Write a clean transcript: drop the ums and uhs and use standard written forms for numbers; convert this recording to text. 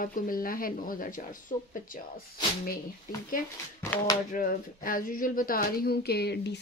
आपको मिलना है 9450 में, ठीक है। और एज़ यूजुअल बता रही हूँ कि।